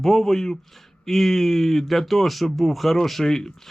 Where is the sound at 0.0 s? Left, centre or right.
Centre.